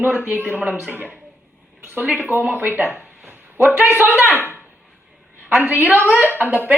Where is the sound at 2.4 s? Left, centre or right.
Right.